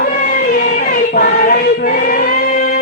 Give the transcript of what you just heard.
என்னை படைத்து.